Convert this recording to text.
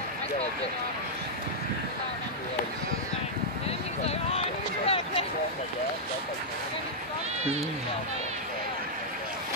I called my daughter without anything. And he's like, oh, I need you back there. And he.